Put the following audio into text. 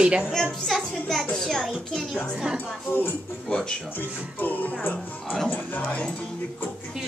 You're obsessed with that show. You can't even stop watching. What show? I don't want to know.